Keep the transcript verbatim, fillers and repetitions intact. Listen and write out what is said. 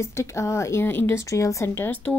District industrial centres. तो।